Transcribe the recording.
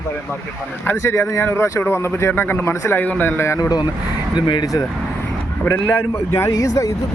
അത് ശരി. അത് ഞാൻ ഒരു പ്രാവശ്യം ഇവിടെ വന്നപ്പോൾ ചേട്ടനെ കണ്ട് മനസ്സിലായതുകൊണ്ടല്ല ഞാനിവിടെ വന്ന് ഇത് മേടിച്ചത്. അവരെല്ലാവരും ഞാൻ ഇത്.